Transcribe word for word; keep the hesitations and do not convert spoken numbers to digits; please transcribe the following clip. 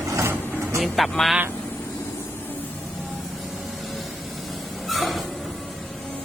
นี่ตับม้า